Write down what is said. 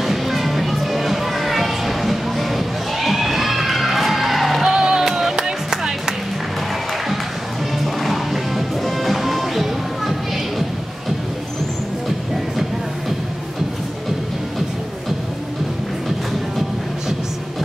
Oh, nice try, Paige.